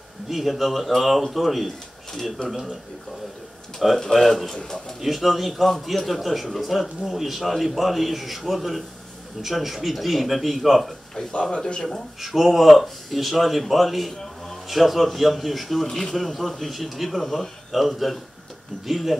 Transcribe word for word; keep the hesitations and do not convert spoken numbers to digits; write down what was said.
Dihet edhe, edhe autori, si e përmendë. Aja të ishte. Ishte edhe një këngë tjetër të shë, thret mu Isa Alibali ishte Shkodër, në qenë shtëpi ti me pi kafe. A i thave aty she mu? Shkova Isa Alibali, që thot, jam të shkru librin, thot, të qitë librin, thot, edhe del, dile.